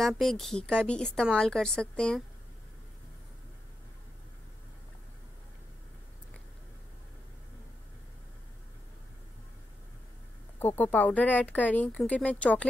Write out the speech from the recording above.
पे घी का भी इस्तेमाल कर सकते हैं। Cocoa powder add कर रही हूँ क्योंकि मैं चॉकलेट।